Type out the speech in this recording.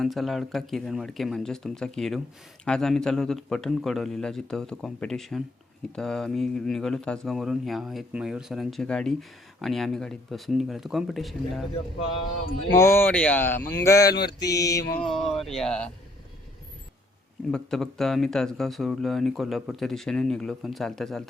सर्वांचा लाडका किरण मडके म्हणजेच तुमचा किरू. आज आम्ही चाललो होतो पटण कडोलीला, जिथं होतं कॉम्पिटिशन. इथं आम्ही निघालो तासगाववरून. ह्या आहेत मयूर सरांची गाडी आणि आम्ही गाडीत बसून निघालो होतो कॉम्पिटिशनला. मोरया, मंगलमूर्ती मोरया. बघता बघता आम्ही तासगाव सोडलो आणि कोल्हापूरच्या दिशेने निघलो, पण चालता चालता.